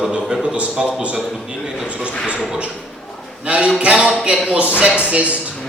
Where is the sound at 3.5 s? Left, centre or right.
Right.